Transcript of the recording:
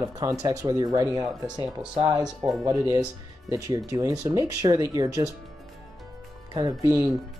Of context, whether you're writing out the sample size or what it is that you're doing. So make sure that you're just kind of being